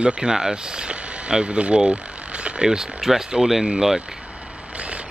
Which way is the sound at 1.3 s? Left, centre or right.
Right.